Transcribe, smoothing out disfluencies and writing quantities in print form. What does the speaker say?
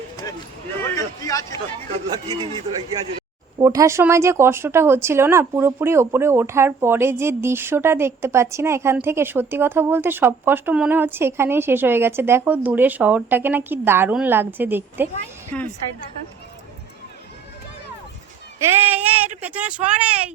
ওঠার সময় যে কষ্টটা হচ্ছিল না, পুরোপুরি ওপরে ওঠার পরে যে দৃশ্যটা দেখতে পাচ্ছি না এখান থেকে, সত্যি কথা বলতে সব কষ্ট মনে হচ্ছে এখানেই শেষ হয়ে গেছে। দেখো দূরে শহরটাকে না কি দারুণ লাগছে দেখতে। এই এই একটু পেছনে সর। এই।